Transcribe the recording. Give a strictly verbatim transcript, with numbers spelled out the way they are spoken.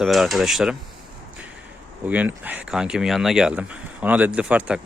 Sever arkadaşlarım. Bugün kankimin yanına geldim. Ona ledli far tak.